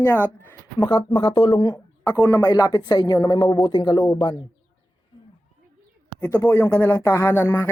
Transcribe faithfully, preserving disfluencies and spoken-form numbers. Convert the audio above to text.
Niya at maka- makatulong ako na mailapit sa inyo na may mabubuting kalooban. Ito po yung kanilang tahanan, mga.